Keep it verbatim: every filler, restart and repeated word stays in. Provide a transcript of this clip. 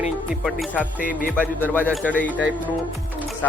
ઇંચની પટ્ટી સાથે બે બાજુ દરવાજા ચડે એ ટાઈપનું.